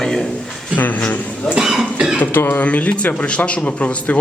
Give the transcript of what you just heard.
Тобто міліція прийшла, щоб провести.